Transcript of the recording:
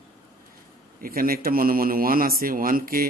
এখানে একটা মনে মনে ওয়ান আছে, ওয়ানকে।